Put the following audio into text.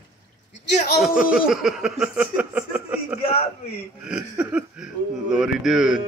Yeah! Oh! He got me. What'd he do?